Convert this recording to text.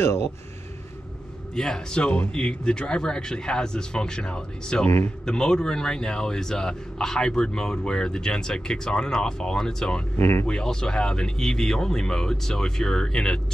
Yeah, so the driver actually has this functionality. So the mode we're in right now is a hybrid mode where the genset kicks on and off all on its own. We also have an EV only mode. So if you're in a